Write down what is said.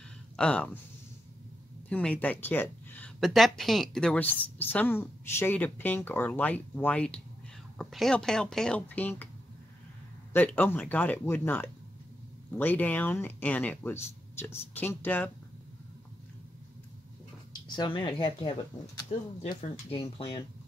Who made that kit. But that pink, there was some shade of pink or light white or pale, pale, pale pink that, oh my God, it would not lay down, and it was just kinked up. So I might have to have a little different game plan.